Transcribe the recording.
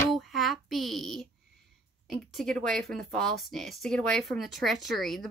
happy. And to get away from the falseness, to get away from the treachery, the